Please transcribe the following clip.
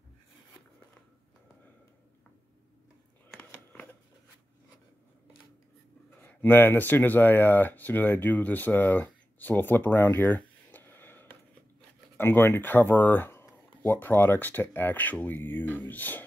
And then as soon as I do this little flip around here, I'm going to cover what products to actually use.